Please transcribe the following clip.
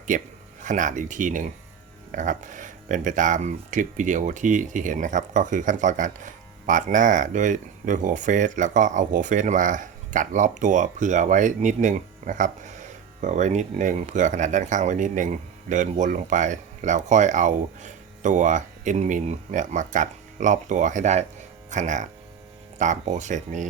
เก็บขนาดอีกทีหนึ่ง นะครับ เป็นไปตามคลิปวิดีโอที่เห็นนะครับ ก็คือขั้นตอนการปาดหน้าด้วยหัว face แล้วก็เอาหัว face มากัดรอบตัวเผื่อไว้นิดนึงนะครับ เผื่อไว้นิดนึงเผื่อขนาดด้านข้างไว้นิดนึง เดินวนลงไป แล้วค่อยเอา ตัว end mill เนี่ยมากัดรอบตัวให้ได้ขนาด ตาม process นี้